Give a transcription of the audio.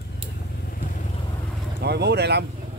Rồi bố Đại Lâm.